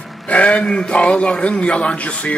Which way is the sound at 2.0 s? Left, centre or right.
Left.